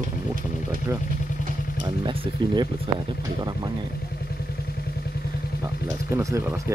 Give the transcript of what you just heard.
Og motoren, der kører. Der er en masse fine æbletræer, dem har de godt nok mange af. Nå, lad os gå ind og se, hvad der sker.